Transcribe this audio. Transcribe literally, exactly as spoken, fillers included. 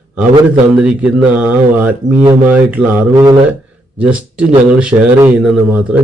അവർ തന്നിരിക്കുന്ന ആ ആത്മീയമായിട്ടുള്ള അറിവുകളെ ജസ്റ്റ് ഞങ്ങൾ ഷെയർ ചെയ്യുന്നെന്ന് മാത്രം.